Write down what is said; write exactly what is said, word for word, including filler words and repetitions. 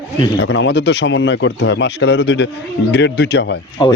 এখন আমাদের তো সমন্বয় করতে হয়, মাসকালেরও দুইটা গ্রেড দুইটা হয়।